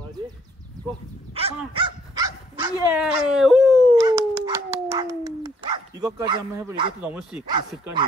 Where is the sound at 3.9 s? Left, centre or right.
Centre.